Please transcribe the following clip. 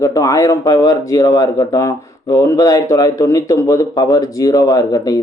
இருக்கட்டும், 1000 பவர் ஜீரோவாக இருக்கட்டும், 9999 பவர் ஜீரோவாக இருக்கட்டும்.